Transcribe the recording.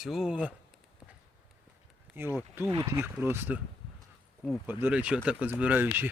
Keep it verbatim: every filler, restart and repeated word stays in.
Все. І отут їх просто купа. До речі, отак от збираючи.